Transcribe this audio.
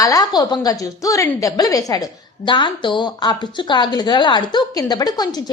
అలా కోపంగా చూస్తూ రెండు దెబ్బలు వేశాడు. దాంతో ఆ పిచ్చుక గిలగిలలాడుతూ కిందపడి కొంచెం.